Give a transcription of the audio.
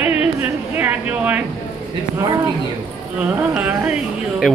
What is this cat doing? It's marking you. It